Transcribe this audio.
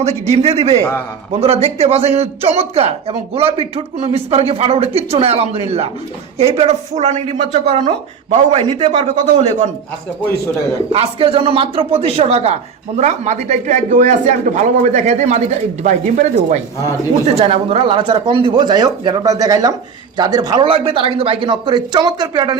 মধ্যে কি ডিম দিয়ে দিবে? হ্যাঁ। বন্ধুরা দেখতে পাচ্ছেন কিন্তু চমৎকার এবং গোলাপি ঠোঁট, কোনো মিসমার্কে ফাটা উঠে কিচ্ছু নাই আলহামদুলিল্লাহ। এই পেয়ারটা ফুল আনিং ডিম বাচ্চা করানো। বাবু ভাই নিতে পারবে কত হলে কোন? আজকে 2500 টাকা যাবে। আজকের জন্য মাত্র 2500 টাকা। বন্ধুরা মাদিটা একটু এক হয়ে আছে, আমি একটু ভালোভাবে দেখাই দিই মাদিটা। ভাই ডিম পেরে দেবো ভাই, হ্যাঁ, ডিম উঠতে চায় না বন্ধুরা, লাড়াচাড়া কম দিব। যাই হোক, যেটা দেখাইলাম, যাদের ভালো লাগবে তারা কিন্তু বাইকে নক করে চমৎকার পেয়ারটা।